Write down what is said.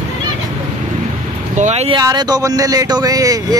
तो भाई ये आ रहे दो बंदे लेट हो गए, ये।